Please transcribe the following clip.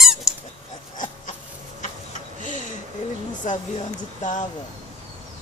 Ele não sabia onde estava.